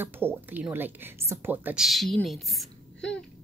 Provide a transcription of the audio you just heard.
Support, you know, like support that she needs.